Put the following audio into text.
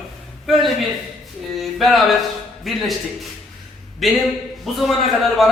Böyle bir beraber birleştik. Benim bu zamana kadar bana